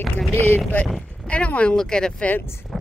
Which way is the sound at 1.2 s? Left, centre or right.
Left.